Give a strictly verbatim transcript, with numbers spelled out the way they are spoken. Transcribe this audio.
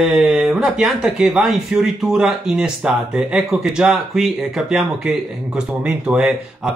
Una pianta che va in fioritura in estate. Ecco che già qui eh, capiamo che in questo momento è a